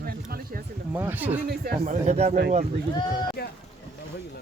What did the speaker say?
Malaysia ছিল। 3 দিন হইছে। মানে সেটা আপনার ওয়াজ দেখি।